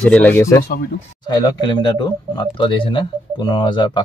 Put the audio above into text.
লাগি আছে। চাই লওক, কিলোমিটাৰটো মাত্ৰ দিছেনে 15,500।